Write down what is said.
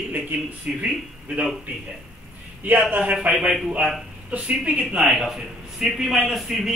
लेकिन CV without T है। ये आता है 5/2 R। तो CP कितना आएगा फिर? CP minus CV।